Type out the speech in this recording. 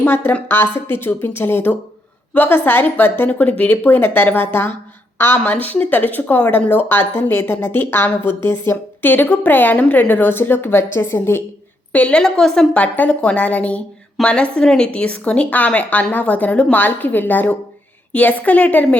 ఏమాత్రం ఆసక్తి చూపించలేదు. ఒకసారి వద్దనుకుని విడిపోయిన తర్వాత ఆ మనిషిని తలుచుకోవడంలో అర్థం లేదన్నది ఆమె ఉద్దేశ్యం. తిరుగు ప్రయాణం 2 రోజుల్లోకి వచ్చేసింది. పిల్లల కోసం బట్టలు కొనాలని మనస్విని తీసుకుని ఆమె అన్నావదనులు మాల్కి వెళ్లారు. ఎస్కలేటర్.